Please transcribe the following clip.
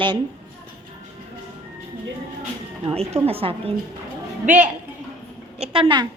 Len? Oh, ito nga sa akin. Be, ito na.